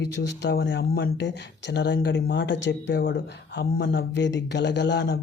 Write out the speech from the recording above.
చూస్తావని అమ్మంటే చినరంగడి మాట చెప్పేవాడు. అమ్మ నవ్వేది, గలగలా.